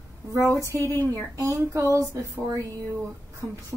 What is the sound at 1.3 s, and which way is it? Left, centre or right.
A woman's voice, right.